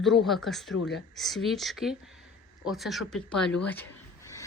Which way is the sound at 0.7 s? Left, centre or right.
Left.